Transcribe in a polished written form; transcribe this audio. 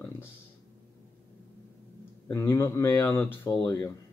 En niemand mij aan het volgen.